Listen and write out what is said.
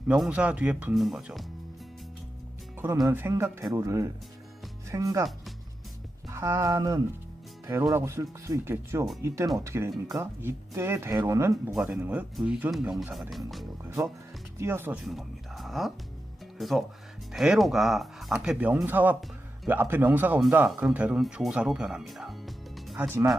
명사 뒤에 붙는 거죠. 그러면 생각대로를 생각하는 대로라고 쓸 수 있겠죠. 이때는 어떻게 됩니까? 이때의 대로는 뭐가 되는 거예요? 의존 명사가 되는 거예요. 그래서 띄어 써주는 겁니다. 그래서 대로가 앞에 명사가 온다. 그럼 대로는 조사로 변합니다. 하지만